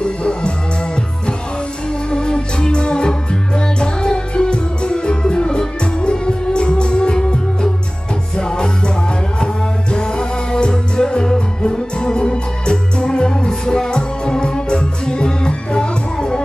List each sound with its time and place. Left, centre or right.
0.0 s music: left
2.0 s music: left
9.9 s music: centre